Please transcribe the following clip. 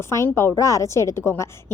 Fine பவுடராக அரைச்சி எடுத்துக்கோங்க.